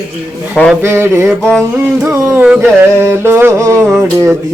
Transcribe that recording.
হবে রে বন্ধু গেল রে।